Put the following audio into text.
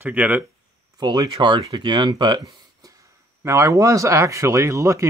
to get it fully charged again. But now I was actually looking